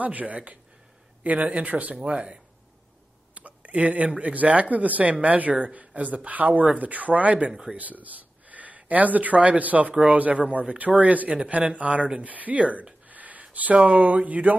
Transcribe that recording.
Logic in an interesting way. In exactly the same measure as the power of the tribe increases. As the tribe itself grows ever more victorious, independent, honored, and feared. So you don't